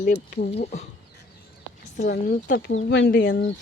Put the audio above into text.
పువ్వు అసలు అంత పువ్వు అండి, ఎంత.